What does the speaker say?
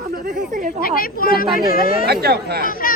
พระเจ้าค่ะ